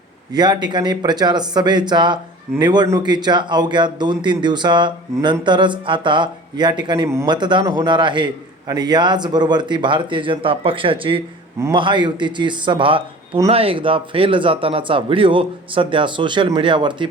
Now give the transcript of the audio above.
या ठिकाणी प्रचार सभेचा निवडणुकीच्या अवघ्या 2-3 दिवसानंतरच आता या ठिकाणी मतदान होणार आहे आणि याचबरोबर ती भारतीय जनता पक्षाची महायुतीची सभा पुन्हा एकदा फेल जातानाचा व्हिडिओ सध्या सोशल मीडियावरती.